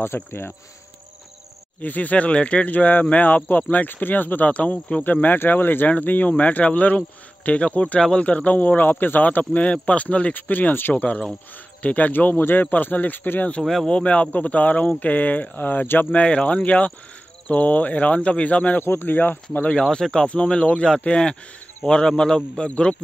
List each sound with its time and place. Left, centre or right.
0.0 s insect: left
1.8 s speech: left
4.5 s speech: left
5.0 s speech: left
10.3 s speech: left
11.0 s speech: left
12.1 s speech: left
12.7 s speech: left
13.8 s speech: left
16.2 s speech: left
18.8 s speech: left
19.7 s speech: centre